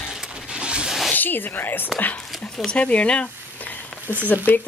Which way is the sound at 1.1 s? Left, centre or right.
Left.